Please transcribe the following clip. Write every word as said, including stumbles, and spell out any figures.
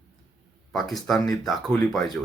पाकिस्तानने दाखवली पाहिजे.